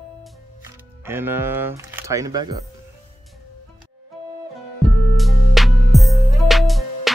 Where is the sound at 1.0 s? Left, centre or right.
Centre.